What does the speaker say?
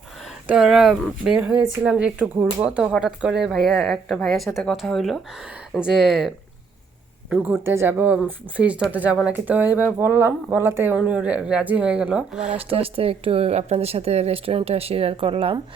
তো ওরা বের হয়েছিলাম যে একটু ঘুরবো, তো হঠাৎ করে একটা ভাইয়ার সাথে কথা হইলো যে ঘুরতে যাব, ফিশ ধরতে যাব নাকি। তো এইবার বললাম, বলাতে উনি রাজি হয়ে গেল। আবার আস্তে আস্তে একটু আপনাদের সাথে রেস্টুরেন্টটা শেয়ার করলাম।